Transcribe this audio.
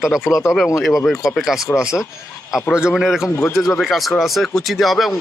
ফুলাতে হবে এবং এভাবে কপে কাজ করা আছে। আর পুরো জমিনে এরকম গর্জিয়াসভাবে কাজ করা আছে, কুচি দেওয়া হবে এবং।